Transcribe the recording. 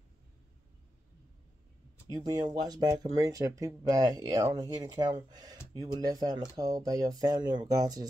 You being watched by a community of people on a hidden camera. You were left out in the cold by your family in regards to this.